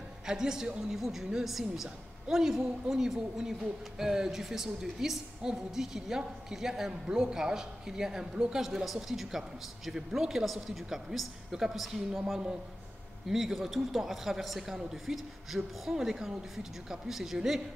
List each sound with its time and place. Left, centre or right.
0.3 s a woman's voice: centre
0.9 s a woman's voice: centre
13.3 s speech: centre